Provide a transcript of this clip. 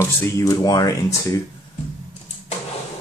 Obviously you would wire it into.